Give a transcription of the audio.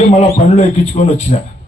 మళ్ళా పనిలో ఎక్కించుకొని వచ్చిన.